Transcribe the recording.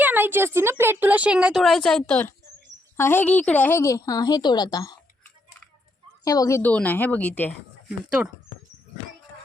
आणायची असती ना प्लेट, तुला शेंगा तोडायचं आहे तर. हा, हे घे इकडे, हे घे. हा, हे तोड आता. हे बघ, हे दोन आहे, हे बघ इथे. तोड.